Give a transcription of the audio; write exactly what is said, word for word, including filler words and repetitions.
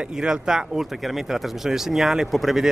In realtà, oltre chiaramente alla trasmissione del segnale, può prevedere